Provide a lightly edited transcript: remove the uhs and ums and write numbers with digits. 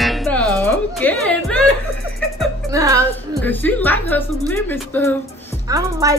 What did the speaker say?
No, I'm kidding. No. Cause she like her some lemon stuff. I don't like.